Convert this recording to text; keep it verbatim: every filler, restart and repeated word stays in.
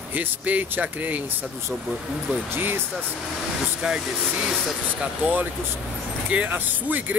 Respeite a crença dos umbandistas, dos kardecistas, dos católicos, porque a sua igreja